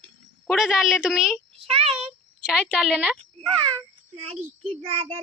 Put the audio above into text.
कुठे चालले तुम्ही? शाळेत चालले ना?